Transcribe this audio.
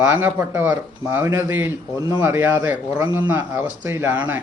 വാങ്ങപ്പെട്ടവർ മൗനതയിൽ ഒന്നും അറിയാതെ ഉറങ്ങുന്ന അവസ്ഥയിലാണ്.